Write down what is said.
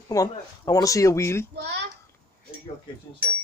Come on, I want to see a wheelie. What? There's your kitchen set.